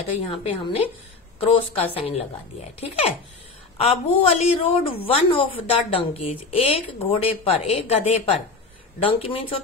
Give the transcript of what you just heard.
तो यहाँ पे हमने क्रॉस का साइन लगा दिया है, ठीक है। Abu Ali rode one of the donkeys, एक घोड़े पर, एक गधे पर, डंकी मीन्स।